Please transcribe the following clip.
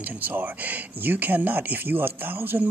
Are. You cannot, if you are 1,000